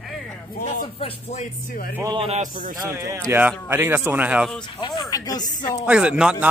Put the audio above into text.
He's got some fresh plates too. Full on Asperger's syndrome. Yeah, I think that's the one I have. Like I said, not.